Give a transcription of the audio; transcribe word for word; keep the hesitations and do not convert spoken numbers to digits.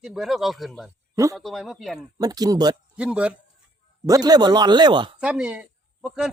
กินเบิดเท่ากับเอาขึ้นบัดเอาตัวใหม่มาเปลี่ยน มันกินเบิด กินเบิด เบิดเลยบ่หลอนเลยบ่ ซ้ำนี่บ่เกิน